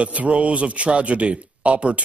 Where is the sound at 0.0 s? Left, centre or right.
Right.